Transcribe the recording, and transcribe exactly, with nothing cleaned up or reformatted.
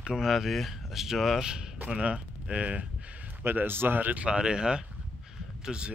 كم هذه أشجار هنا، إيه، بدأ الزهر يطلع عليها تزهر.